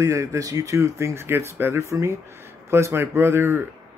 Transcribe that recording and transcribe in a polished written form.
This YouTube thing gets better for me. Plus, my brother.